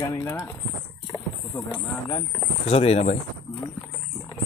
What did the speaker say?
Ganing na. Kusog na maagan. Kusog na ba?